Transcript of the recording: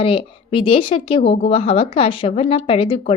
ವಿದೇಶಕ್ಕೆ ಹೋಗುವ ಅವಕಾಶವನ್ನು ಪಡೆದುಕೊಳ್ಳ.